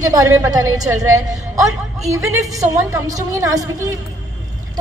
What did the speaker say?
के बारे में पता नहीं चल रहा है। और even if someone comes to me and ask me कि